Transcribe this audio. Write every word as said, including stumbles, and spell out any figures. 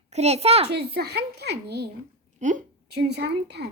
그래서 준수 한테 아니에요. 응? 준수 한테.